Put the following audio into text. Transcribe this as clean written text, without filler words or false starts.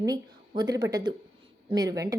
వదిలిపెట్టద్దు. మీరు వెంటనే.